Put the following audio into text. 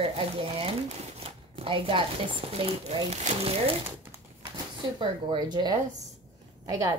Again, I got this plate right here. Super gorgeous. I got